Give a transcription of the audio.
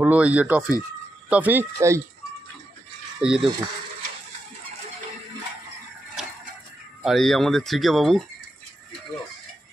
হলো এই যে টফি, টফি এই এই যে দেখুন। আর এই আমাদের থ্রিকে বাবু।